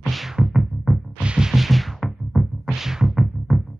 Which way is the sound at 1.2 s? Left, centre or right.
Right.